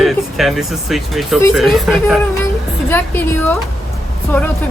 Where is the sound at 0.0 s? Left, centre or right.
Centre.